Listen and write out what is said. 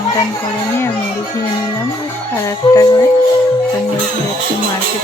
টান করে নিয়ে মুড়ি খেয়ে নিলাম 8:30 করে। তো মুড়ি খেয়ে একটু মার্কেট।